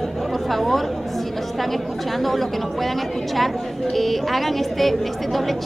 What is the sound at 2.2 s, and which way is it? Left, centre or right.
Speech, centre.